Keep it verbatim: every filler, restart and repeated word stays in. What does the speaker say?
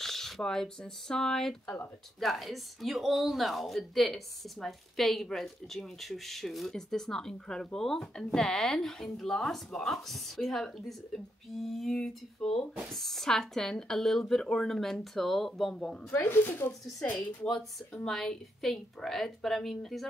Vibes inside. I love it. Guys, you all know that this is my favorite Jimmy Choo shoe. Is this not incredible? And then in the last box, we have this beautiful satin, a little bit ornamental bonbon. It's very difficult to say what's my favorite, but I mean, these are